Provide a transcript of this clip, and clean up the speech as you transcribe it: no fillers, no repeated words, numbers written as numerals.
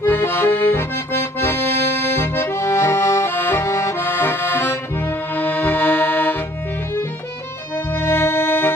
(no speech)